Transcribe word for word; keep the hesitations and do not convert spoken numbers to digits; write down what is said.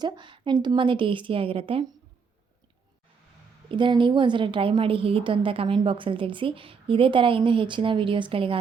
And ತುಂಬಾ ಟೇಸ್ಟಿಯಾಗಿರುತ್ತೆ. ಇದನ್ನು ನೀವು ಒಂದ್ಸಲ ಟ್ರೈ ಮಾಡಿ ಹೇಗಿತ್ತು ಅಂತ ಕಮೆಂಟ್ ಬಾಕ್ಸಲ್ಲಿ ತಿಳಿಸಿ. ಇದೇ ಥರ ಇನ್ನೂ ಹೆಚ್ಚಿನ ವೀಡಿಯೋಸ್ಗಳಿಗಾಗಿ.